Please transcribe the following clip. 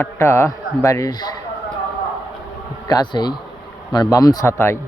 মাঠটা বাড়ির কাছেই, মানে বাম ছাতায়।